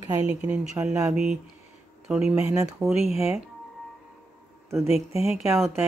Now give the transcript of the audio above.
खाई, लेकिन इंशाल्लाह अभी थोड़ी मेहनत हो रही है तो देखते हैं क्या होता है।